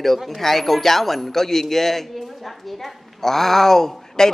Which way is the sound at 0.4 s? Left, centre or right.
Centre.